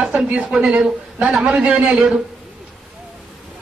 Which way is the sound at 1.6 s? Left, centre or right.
Right.